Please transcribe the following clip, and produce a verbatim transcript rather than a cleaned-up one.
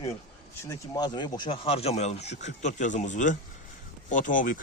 İçindeki malzemeyi boşa harcamayalım. Şu kırk dört yazımızı otomobil.